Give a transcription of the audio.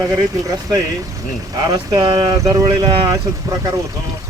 नगर येथील रस्ता आहे. हा रस्ता दरवेळेला असाच प्रकार होतो.